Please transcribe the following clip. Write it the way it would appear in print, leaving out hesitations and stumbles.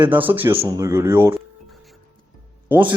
Sıkça sunduğu görülüyor.